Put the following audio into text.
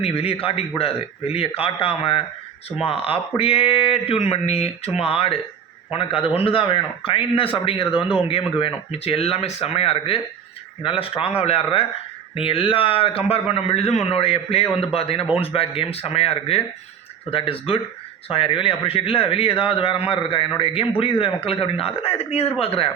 நீ வெளியே காட்டிக்க கூடாது. வெளியே காட்டாமல் சும்மா அப்படியே டியூன் பண்ணி சும்மா ஆடு. உனக்கு அது ஒன்று தான் வேணும். கைண்ட்னஸ் அப்படிங்கிறது வந்து உன் கேமுக்கு வேணும். மிச்சம் எல்லாமே செம்மையாக இருக்குது. நீ நல்லா ஸ்ட்ராங்காக விளையாடுற. நீ எல்லா கம்பேர் பண்ண பொழுதும் உன்னுடைய ப்ளே வந்து பார்த்தீங்கன்னா bounce back game செம்மையாக இருக்குது. So that is good. So I really appreciate. இல்லை, வெளியே ஏதாவது வேறு மாதிரி இருக்கா? என்னுடைய கேம் புரியுது மக்களுக்கு அப்படின்னு, அதெல்லாம் எதுக்கு நீ எதிர்பார்க்குற?